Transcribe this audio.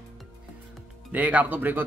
Di kartu berikut.